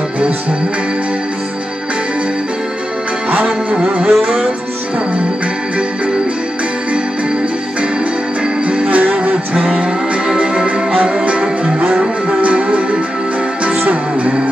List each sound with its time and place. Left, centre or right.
3.4 s music: right
4.1 s music: right
8.6 s music: right
9.5 s music: right
9.8 s music: right
12.3 s music: right